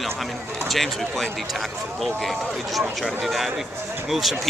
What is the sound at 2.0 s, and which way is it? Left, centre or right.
Speech, centre.